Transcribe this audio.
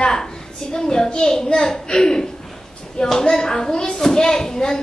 지금 여기에 있는 여우는 아궁이 속에 있는.